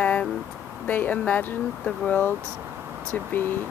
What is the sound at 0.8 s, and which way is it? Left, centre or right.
Speech, left.